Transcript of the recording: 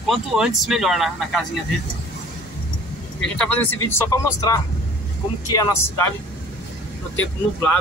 Quanto antes melhor na casinha dele. E a gente tá fazendo esse vídeo só pra mostrar como que é a nossa cidade no tempo nublado.